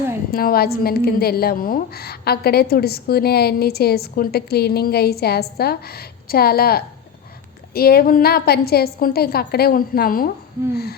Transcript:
Watchman కింద వెళ్ళాము. అక్కడే తుడుచుకుని అవన్నీ చేసుకుంటే క్లీనింగ్ అవి చేస్తా చాలా ఏమున్నా పని చేసుకుంటే ఇంక అక్కడే ఉంటున్నాము.